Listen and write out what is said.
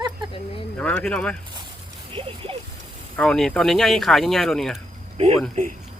เดี๋ยวมาพี่น้องมา เอานี่ตอนนี้ใหญ่ขาใหญ่ๆเลยนี่นะทุกคน